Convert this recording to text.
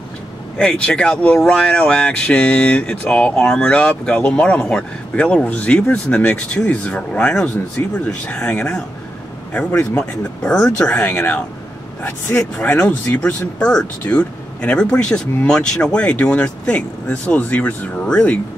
Hey, check out the little rhino action. It's all armored up. We got a little mud on the horn. We got little zebras in the mix too. These rhinos and zebras are just hanging out. Everybody's and the birds are hanging out. That's it. Rhinos, zebras, and birds, dude. And everybody's just munching away, doing their thing. This little zebra is really,